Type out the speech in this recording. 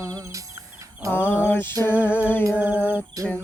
ആശയറ്റെന്നും.